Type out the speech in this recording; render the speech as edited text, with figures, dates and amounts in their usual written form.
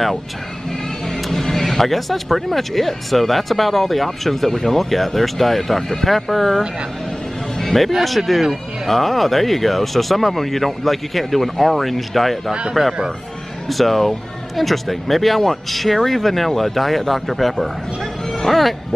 Out. I guess that's pretty much it. So that's about all the options that we can look at. There's Diet Dr. Pepper. Maybe I should do, oh, there you go. So some of them you don't, like you can't do an orange Diet Dr. Pepper. So, interesting. Maybe I want cherry vanilla Diet Dr. Pepper. All right.